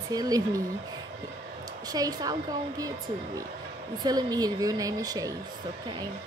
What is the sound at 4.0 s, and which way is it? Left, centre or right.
Speech, centre.